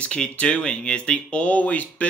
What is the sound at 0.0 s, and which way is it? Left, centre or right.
Speech, left.